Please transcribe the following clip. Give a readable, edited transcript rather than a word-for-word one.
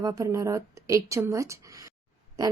वापरणार आहोत 1 चम्मच.